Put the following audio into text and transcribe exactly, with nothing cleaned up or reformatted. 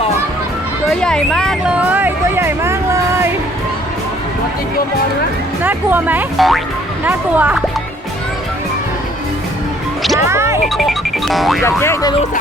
ตัวใหญ่มากเลย ตัวใหญ่มากเลย ตัวจริงตัวปลอมนะ น่ากลัวไหม น่ากลัว ได้ อย่าแกล้งไดโนเสาร์